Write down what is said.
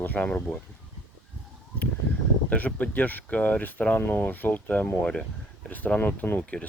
Продолжаем работать. Также поддержка ресторану «Желтое море», ресторану «Тануки»,